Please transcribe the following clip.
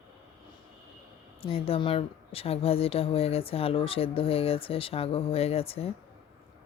এই তো আমার শাক ভাজিটা হয়ে গেছে, আলু সেদ্ধ হয়ে গেছে, শাকও হয়ে গেছে।